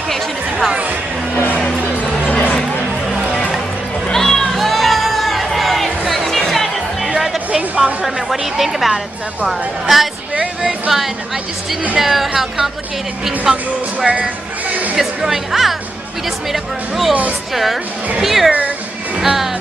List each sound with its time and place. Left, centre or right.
0.1 s a sound: centre
2.2 s music: left
3.1 s music: centre
7.2 s music: centre
8.0 s a woman's voice: centre
10.6 s music: centre
12.0 s speech: centre
13.9 s a sound: right
15.0 s speech: centre
18.2 s speech: centre
19.1 s music: centre